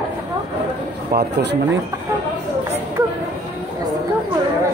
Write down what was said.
Sapatos man eh.